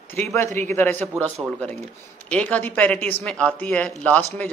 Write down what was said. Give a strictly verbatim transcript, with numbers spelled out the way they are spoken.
Three by three की तरह से पूरा सोल्व करेंगे। एक आधी पैरिटी इसमें आती है लास्ट में।